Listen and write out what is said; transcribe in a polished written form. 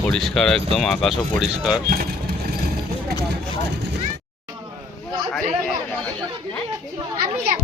পরিষ্কার একদম, আকাশও পরিষ্কার।